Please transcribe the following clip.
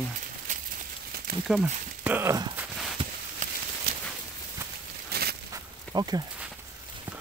I'm coming. Okay.